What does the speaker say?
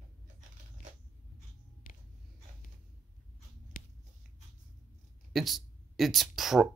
It's